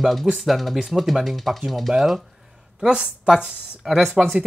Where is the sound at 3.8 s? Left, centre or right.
Centre.